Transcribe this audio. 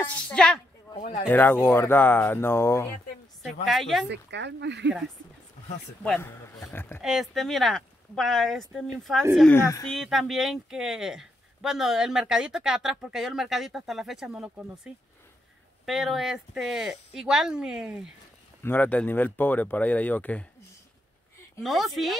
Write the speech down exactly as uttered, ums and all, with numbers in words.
Ya. Era gorda, no. ¿Se callan? Se calman. Gracias. Bueno, este, mira, va, este, mi infancia fue así también que, bueno, el mercadito que atrás, porque yo el mercadito hasta la fecha no lo conocí. Pero, este, igual mi... ¿No era del nivel pobre para ir ahí o qué? No, sí.